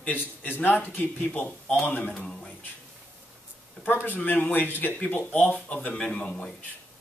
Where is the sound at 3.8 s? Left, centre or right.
Left; by 6.3 s centre.